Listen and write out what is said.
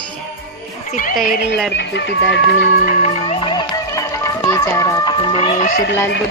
ಸಿತ್ತ ಇಲ್ಲರ್ದು ಪಿದಾಡ್ನಿ ಬೇಜಾರಾಪುಂಡು. Shirlal.